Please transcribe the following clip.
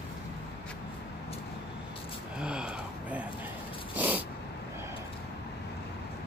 Oh, man.